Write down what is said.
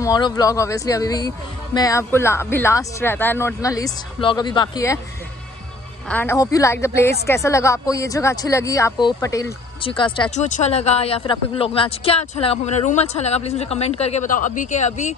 Tomorrow vlog obviously अभी भी मैं आपको अभी लास्ट रहता है, नॉट ना लीस्ट व्लॉग अभी बाकी है। And I hope you like the place. कैसा लगा आपको ये जगह, अच्छी लगी आपको? पटेल जी का स्टैचू अच्छा लगा या फिर आपको व्लॉग में आज क्या अच्छा लगा, आपको मेरा रूम अच्छा लगा? प्लीज़ मुझे कमेंट करके बताओ अभी के अभी।